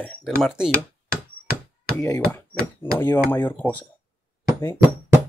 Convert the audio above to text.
Del martillo. Y ahí va, ¿ves? No lleva mayor cosa. ¿Ven?